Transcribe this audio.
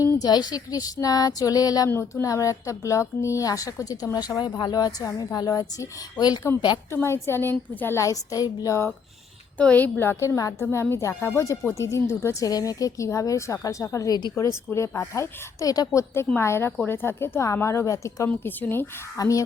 জয় শ্রীকৃষ্ণা। চলে এলাম নতুন আবার একটা ব্লগ নিয়ে। আশা করছি তোমরা সবাই ভালো আছো, আমি ভালো আছি। Welcome back to my channel Puja lifestyle blog. তো এই ব্লগের মাধ্যমে আমি দেখাবো যে প্রতিদিন দুটো ছেলে মেয়েকে কীভাবে সকাল সকাল রেডি করে স্কুলে পাঠাই। তো এটা প্রত্যেক মায়েরা করে থাকে, তো আমারও ব্যতিক্রম কিছু নেই, আমিও।